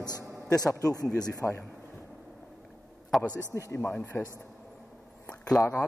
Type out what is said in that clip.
Deshalb dürfen wir sie feiern. Aber es ist nicht immer ein Fest. Clara hat